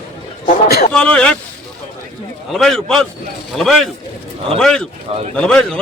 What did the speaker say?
రూపాయలు, 45 రూపాయలు, 45, 45, 45.